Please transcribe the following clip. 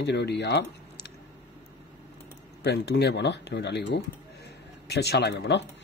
ကျွန်တော်ဒီက pen 2နဲ့ပေါ့နော်ကျွန်တော်ဒါလေးကိုဖြတ်ချလိုက်မယ်ပေါ့နော်။